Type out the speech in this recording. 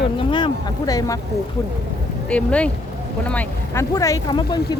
ต้นงามๆ อันผู้ใดมักปลูกพุ่น เต็มเลยผลไม้ อันผู้ใดเข้ามาเบิ่งคลิป